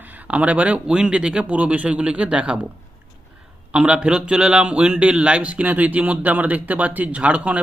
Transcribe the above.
আমরা এবারে উইন্ডি থেকে পুরো বিষয়গুলিকে দেখাবো। আমরা ফেরত চলে এলাম উইন্ডির লাইভ স্ক্রিনে। তো ইতিমধ্যে আমরা দেখতে পাচ্ছি ঝাড়খণ্ড।